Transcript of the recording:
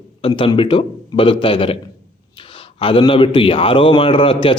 ಅಂತಂದ್ಬಿಟ್ಟು ಬದುಕ್ತಾ ಇದ್ದಾರೆ. ಅದನ್ನು ಬಿಟ್ಟು ಯಾರೋ ಮಾಡಿರೋ ಅತ್ಯಾಚಾರ.